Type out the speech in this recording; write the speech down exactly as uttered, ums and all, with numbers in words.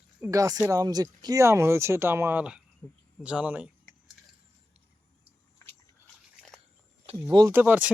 গাছের আম যে কি আম হয়েছে এটা আমার জানা নেই, বলতে পারছি।